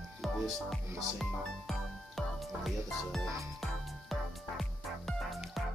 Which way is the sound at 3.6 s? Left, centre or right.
Centre.